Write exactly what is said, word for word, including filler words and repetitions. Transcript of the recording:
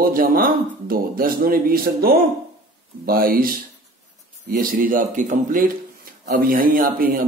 जमा दो, दस दूनी बीस और दो बाईस। ये सीरीज आपकी कंप्लीट। अब यहीं आप।